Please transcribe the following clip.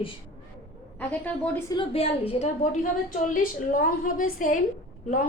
আগেরটার বডি ছিল 42, এটার বডি হবে 40, লং হবে সেম, লং।